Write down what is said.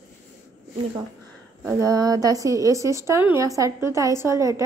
ଦେଖ, the system said to the isolated.